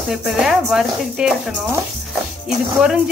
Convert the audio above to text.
So இப்போ இதை வறுத்துக்கிட்டே இருக்கணும். இது பொரிஞ்சு.